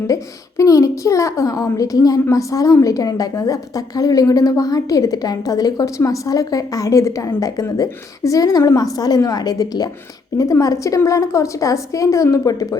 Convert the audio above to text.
പിന്നെ എനിക്കുള്ള ഓംലെറ്റിൽ ഞാൻ മസാല ഓംലെറ്റാണ് ഉണ്ടാക്കുന്നത്. അപ്പോൾ തക്കാളി ഉള്ളിയും കൂടി ഒന്ന് വാട്ടിയെടുത്തിട്ടാണ് കേട്ടോ, അതിൽ കുറച്ച് മസാല ഒക്കെ ആഡ് ചെയ്തിട്ടാണ് ഉണ്ടാക്കുന്നത്. സിയുവിന് നമ്മൾ മസാല ഒന്നും ആഡ് ചെയ്തിട്ടില്ല. പിന്നെ ഇത് മറിച്ചിടുമ്പോഴാണ് കുറച്ച് ടാസ്ക്, എന്റെ ഇതൊന്ന് പൊട്ടിപ്പോയി.